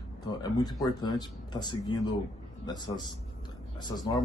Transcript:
Então é muito importante estar seguindo essas normas.